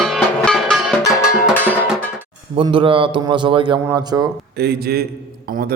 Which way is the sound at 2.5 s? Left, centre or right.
Centre.